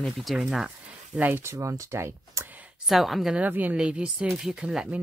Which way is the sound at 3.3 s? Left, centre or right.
Right.